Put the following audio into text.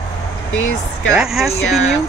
These got That has to be new?